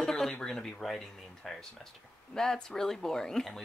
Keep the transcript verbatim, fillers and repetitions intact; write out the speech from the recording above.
Literally, we're gonna be writing the entire semester. That's really boring. And we